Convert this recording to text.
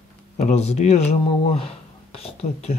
Разрежем его, кстати.